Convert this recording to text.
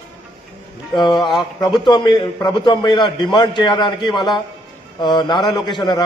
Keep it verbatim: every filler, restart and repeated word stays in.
ఆ ప్రభుత్వం మీ- ప్రభుత్వం మీద డిమాండ్ చేయడానికి వాళ్ళ నారా లోకేష్ అన్న.